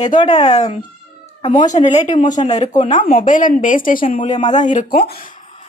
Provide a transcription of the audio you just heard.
எதோட motion relative மோஷனில் இருக்கும்னா mobile and base station மூலியமாக தான் இருக்கும்.